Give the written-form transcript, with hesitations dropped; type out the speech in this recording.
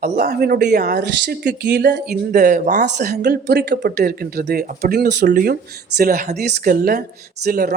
அல்லாஹ்வினுடைய அர்ஷுக்கு கீழே இந்த வாசகங்கள் பொறிக்கப்பட்டு இருக்கின்றது அப்படின்னு சொல்லியும் சில ஹதீஸ்களில் சில.